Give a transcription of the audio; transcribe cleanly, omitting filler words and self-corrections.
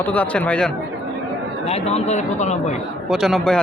কত যাচ্ছেন ভাইজান? ভাই, দাম তো 95। 95।